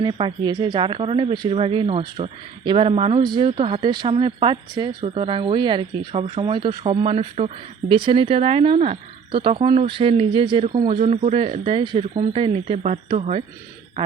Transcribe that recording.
পাকিয়েছে, যার কারণে বেশিরভাগই নষ্ট। এবার মানুষ যেহেতু হাতের সামনে পাচ্ছে, সুতরাং ওই আর কি, সব সময় তো সব মানুষ তো বেছে নিতে দেয় না, না তো তখন সে নিজে যেরকম ওজন করে দেয় সেরকমটাই নিতে বাধ্য হয়। আর।